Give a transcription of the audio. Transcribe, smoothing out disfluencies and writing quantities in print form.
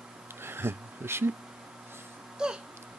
A sheep.